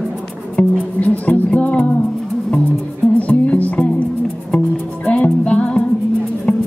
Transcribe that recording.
Just as long as you stand, stand by me.